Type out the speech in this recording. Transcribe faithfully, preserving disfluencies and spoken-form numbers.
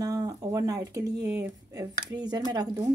Overnight के लिए freezer में रख दूँ।